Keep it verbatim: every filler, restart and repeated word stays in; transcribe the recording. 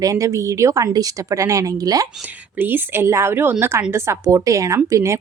എന്റെ വീഡിയോ കണ്ട് ഇഷ്ടപ്പെടണമെങ്കിൽ പ്ലീസ് എല്ലാവരും ഒന്ന് കണ്ട് സപ്പോർട്ട് ചെയ്യണം. പിന്നെ.